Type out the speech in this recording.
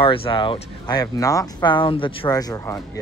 Cars out. I have not found the treasure hunt yet.